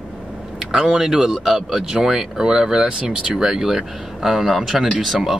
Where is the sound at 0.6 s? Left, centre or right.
Centre.